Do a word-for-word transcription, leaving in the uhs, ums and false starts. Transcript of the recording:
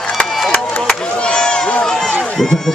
The tackle.